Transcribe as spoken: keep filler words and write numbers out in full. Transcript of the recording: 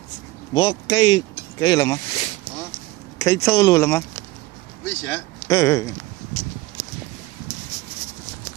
我可以可以了吗？啊，可以走路了吗？危险。嗯。